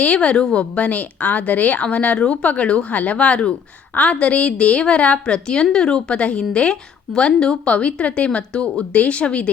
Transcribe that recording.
ದೇವರು ಒಬ್ಬನೇ, ಆದರೆ ಅವನ ರೂಪಗಳು ಹಲವಾರು. ಆದರೆ ದೇವರ ಪ್ರತಿಯೊಂದು ರೂಪದ ಹಿಂದೆ ಒಂದು ಪವಿತ್ರತೆ ಮತ್ತು ಉದ್ದೇಶವಿದೆ.